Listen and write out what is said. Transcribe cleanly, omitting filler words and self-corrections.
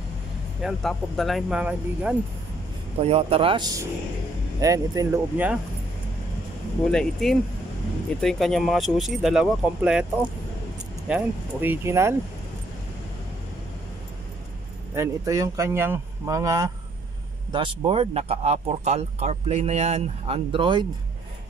Yan, top of the line mga kaibigan. Toyota Rush. And ito yung loob niya. Kulay itim. Ito yung kanyang mga susi, dalawa, kompleto. Yan, original. And ito yung kanyang mga dashboard, naka Apple CarPlay na yan, Android.